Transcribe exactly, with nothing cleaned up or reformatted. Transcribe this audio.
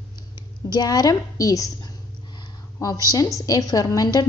Garum is options: A fermented.